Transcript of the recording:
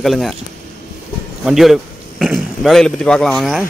கேளுங்க. வண்டியோட வேலைகளை பற்றி பார்க்கலாம் வாங்க.